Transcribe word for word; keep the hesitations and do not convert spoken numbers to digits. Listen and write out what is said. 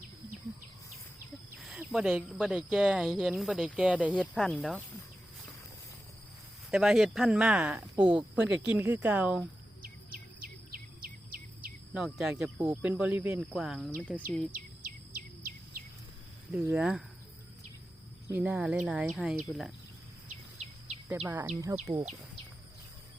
บ่ได้บ่ได้แก่ให้เห็นบ่ได้แก่ได้เฮ็ดพันธุ์ดอก แต่ว่าเฮ็ดพันธุ์มาปลูกเพิ่นก็กินคือเก่า นอกจากจะปลูกเป็นบริเวณกว้างมันจังสิ เหลือ มีหน้าหลายๆให้พุ่นละ แต่ว่าอันนี้เฮาปลูก